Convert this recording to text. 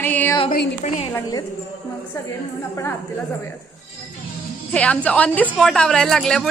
आणि बहिणी पण यायला लागलेत, मग सगळे मिळून आपण आरतीला जाऊयात. हे आमचं on the spot आवरायला लागले.